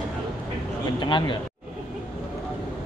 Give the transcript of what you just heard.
Kencengan nggak?